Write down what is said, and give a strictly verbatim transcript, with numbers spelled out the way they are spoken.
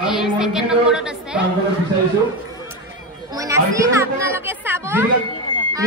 Second নম্বৰত আছে। মই নাচিম, আপোনালোকে চাব।